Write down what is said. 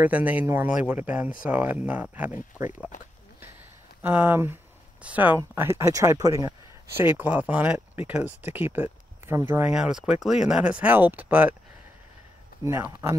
Than they normally would have been, so I'm not having great luck. So I tried putting a shadecloth on it because to keep it from drying out as quickly, and that has helped, but no, I'm